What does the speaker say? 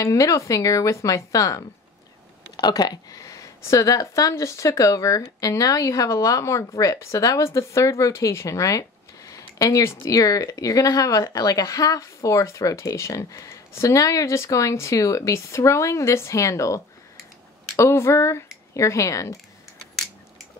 My middle finger with my thumb. Okay, so that thumb just took over, and now you have a lot more grip. So that was the third rotation, right? And you're gonna have a half fourth rotation. So now you're just going to be throwing this handle over your hand.